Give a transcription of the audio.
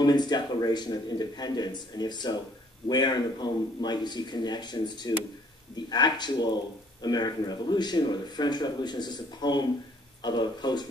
Woman's Declaration of Independence? And if so, where in the poem might you see connections to the actual American Revolution or the French Revolution? Is this a poem of a post